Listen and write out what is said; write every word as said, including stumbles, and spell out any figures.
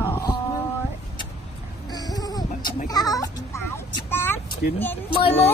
Chín. Mười bốn.